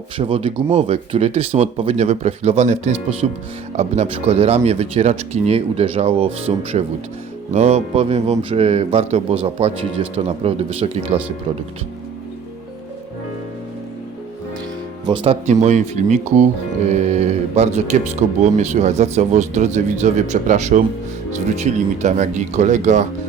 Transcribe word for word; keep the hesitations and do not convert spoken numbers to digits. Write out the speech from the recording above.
Przewody gumowe, które też są odpowiednio wyprofilowane w ten sposób, aby na przykład ramię wycieraczki nie uderzało w sam przewód. No, powiem Wam, że warto było zapłacić, jest to naprawdę wysokiej klasy produkt. W ostatnim moim filmiku yy, bardzo kiepsko było mnie słychać, za co Was, drodzy widzowie, przepraszam. Zwrócili mi tam, jak i kolega.